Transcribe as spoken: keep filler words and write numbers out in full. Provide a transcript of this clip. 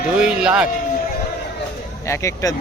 দুই লাখ এক একটা।